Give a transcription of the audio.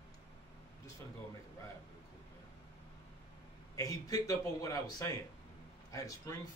I'm just finna go and make a ride real quick, man. And he picked up on what I was saying. I had a spring.